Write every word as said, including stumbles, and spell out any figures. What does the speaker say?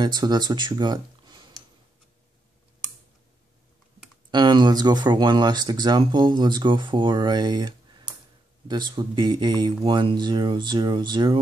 Right, so that's what you got. And let's go for one last example. Let's go for a, this would be a one zero zero zero.